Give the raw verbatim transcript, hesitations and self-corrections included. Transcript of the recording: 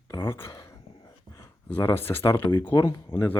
Так. Зараз це стартовий корм. Вони зараз.